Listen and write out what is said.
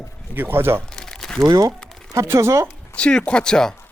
이게 과자, 요요 합쳐서 7콰차.